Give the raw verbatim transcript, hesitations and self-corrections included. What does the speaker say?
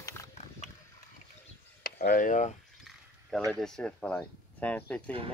All right, y'all. Gotta let this sit for like ten, fifteen minutes.